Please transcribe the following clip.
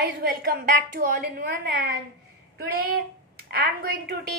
Guys, welcome back to All in One, and today I'm going to teach